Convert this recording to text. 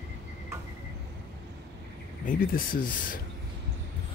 Maybe this is.